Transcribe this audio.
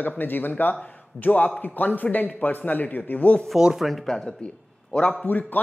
अपने जीवन का जो आपकी कॉन्फिडेंट पर्सनालिटी होती है वो फोर फ्रंट पे आ जाती है और आप पूरी।